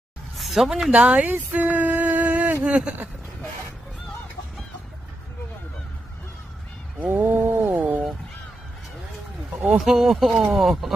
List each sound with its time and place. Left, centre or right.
0.4 s speech: centre
0.9 s speech: right
1.3 s a sound: right
2.6 s speech: centre
7.0 s a sound: right
9.6 s speech: centre